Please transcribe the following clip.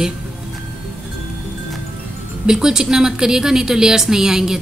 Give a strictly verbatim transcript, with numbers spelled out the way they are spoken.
बिल्कुल चिकना मत करिएगा, नहीं तो लेयर्स नहीं आएंगे।